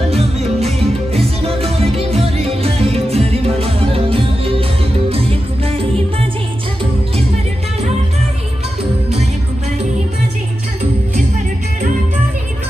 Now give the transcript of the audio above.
नमिल्ने, त्यसैमा परेकी मोरीलाई जरिमा लान नमिल्ने। मायाको बारी बाझै छ खेत पर्यो टाढा टाढीमा, मायाको बारी बाझै छ खेत पर्यो टाढा टाढीमा।